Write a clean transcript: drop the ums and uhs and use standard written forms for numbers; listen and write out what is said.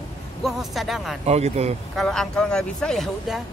Gue host cadangan. Oh gitu. Kalau Uncle nggak bisa ya udah.